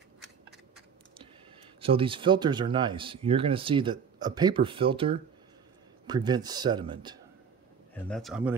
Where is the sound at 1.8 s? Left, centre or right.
Centre.